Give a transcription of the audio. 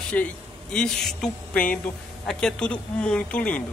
Achei estupendo. Aqui é tudo muito lindo.